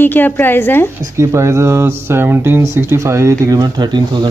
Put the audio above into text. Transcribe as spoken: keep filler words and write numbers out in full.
क्या प्राइस है? इसकी price seventeen sixty five, तकरीबन थर्टीन थाउजेंड।